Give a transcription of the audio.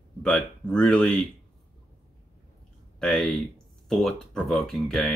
But really a thought-provoking game.